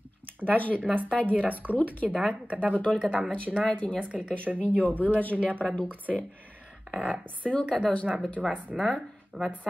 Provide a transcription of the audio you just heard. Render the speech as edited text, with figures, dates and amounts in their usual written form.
Даже на стадии раскрутки, да, когда вы только там начинаете, несколько еще видео выложили о продукции, ссылка должна быть у вас на WhatsApp.